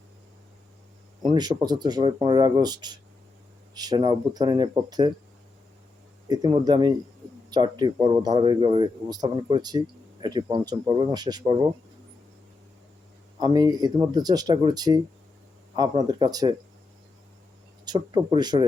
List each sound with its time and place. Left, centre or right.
1.2 s speech: centre
6.2 s speech: centre
13.4 s speech: centre
17.8 s speech: centre